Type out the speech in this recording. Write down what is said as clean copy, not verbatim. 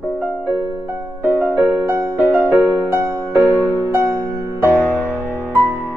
(no speech)